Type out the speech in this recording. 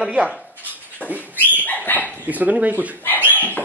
भैया इसमें तो नहीं भाई कुछ।